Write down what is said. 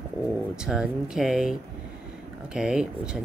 5乘 k，OK，5乘。